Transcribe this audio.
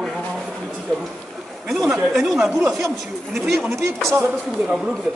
Politique à vous. Mais nous, on a un boulot à faire, monsieur. On est payé pour ça. C'est pas parce que vous avez un boulot que vous êtes.